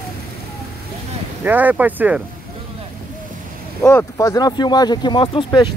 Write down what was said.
E aí, parceiro? Ô, tô fazendo uma filmagem aqui, mostra uns peixes.